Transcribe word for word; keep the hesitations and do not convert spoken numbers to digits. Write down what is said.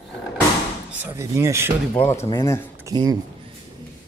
Saveirinho é show de bola também, né? Quem